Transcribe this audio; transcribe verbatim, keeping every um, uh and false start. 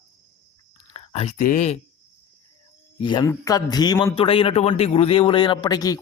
అయితే ఎంత ధీమంతుడైనటువంటి గురుదేవులైనప్పటికీ.